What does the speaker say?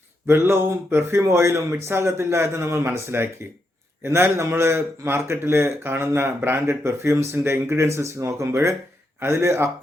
വെള്ളവും പെർഫ്യൂം ഓയിലും മിക്സ് ആകത്തില്ല എന്ന് നമ്മൾ മനസ്സിലാക്കി. എന്നാൽ നമ്മൾ മാർക്കറ്റിൽ കാണുന്ന ബ്രാൻഡഡ് പെർഫ്യൂംസിന്റെ ഇൻഗ്രീഡിയൻസ് നോക്കുമ്പോൾ അതിൽ